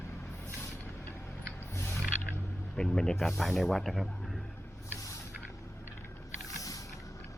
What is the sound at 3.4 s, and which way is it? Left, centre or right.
Speech, centre.